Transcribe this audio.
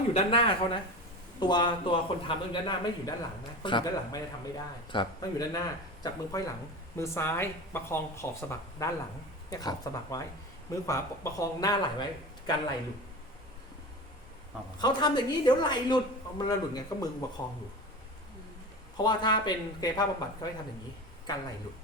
อยู่ด้านหน้าเขานะ ตัวคนทำต้องอยู่ด้านหน้าไม่อยู่ด้านหลังนะต้องอยู่ด้านหลังไม่ได้ทำไม่ได้ ครับ ต้องอยู่ด้านหน้าจับมือไขว้หลัง มือซ้ายประคองขอบสะบักด้านหลังเนี่ยขอบสะบักไว้ มือขวาประคองหน้าไหล่ไว้กันไหล่หลุด เขาทำอย่างนี้เดี๋ยวไหล่หลุดมันหลุดไงก็มือประคองอยู่ เพราะว่าถ้าเป็นกายภาพบำบัดเขาให้ทำอย่างนี้กันไหล่หลุด